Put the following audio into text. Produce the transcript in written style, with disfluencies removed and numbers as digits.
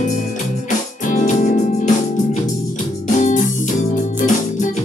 (no speech)